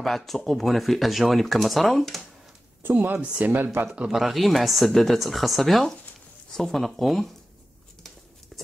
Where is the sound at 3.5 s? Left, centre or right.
Right.